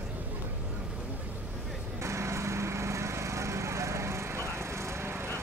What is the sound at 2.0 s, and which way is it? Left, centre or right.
Lawn mower, right.